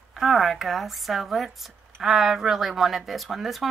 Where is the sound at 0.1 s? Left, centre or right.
Centre.